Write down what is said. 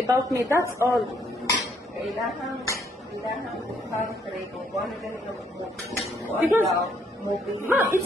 About me, that's all. Kailangan country kung ano gani mo Because, mo Ma, it's